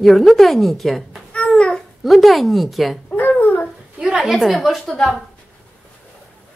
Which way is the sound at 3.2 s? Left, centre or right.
Left.